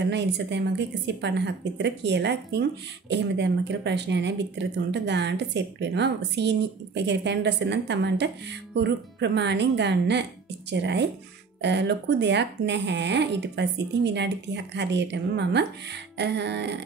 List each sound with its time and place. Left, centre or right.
0.1 s speech: right